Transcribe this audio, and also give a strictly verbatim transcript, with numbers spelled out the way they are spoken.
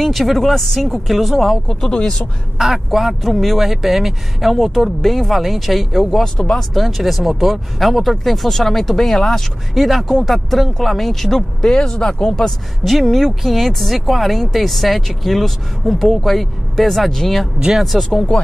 vinte vírgula cinco quilos no álcool, tudo isso a quatro mil R P M. É um motor bem valente aí, eu gosto bastante desse motor. É um motor que tem funcionamento bem elástico e dá conta tranquilamente do peso da Compass de mil quinhentos e quarenta e sete quilos, um pouco aí pesadinha diante de seus concorrentes.